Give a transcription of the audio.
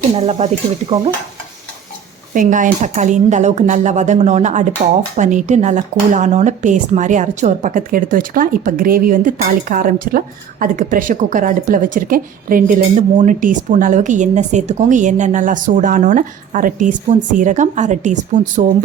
நல்லா வதக்கி விட்டுக்கோங்க. வெங்காயம் தக்காளி இந்த அளவுக்கு நல்லா வதங்கினோன்னு அடுப்பை ஆஃப் பண்ணிவிட்டு நல்லா கூலானோன்னு பேஸ்ட் மாதிரி அரைச்சி ஒரு பக்கத்துக்கு எடுத்து வச்சுக்கலாம். இப்போ கிரேவி வந்து தாளிக்க ஆரம்பிச்சிடலாம். அதுக்கு ப்ரெஷர் குக்கர் அடுப்பில் வச்சுருக்கேன். 2லேருந்து 3 டீஸ்பூன் அளவுக்கு எண்ணெய் சேர்த்துக்கோங்க. எண்ணெய் நல்லா சூடானோன்னு அரை டீஸ்பூன் சீரகம், அரை டீஸ்பூன் சோம்பு.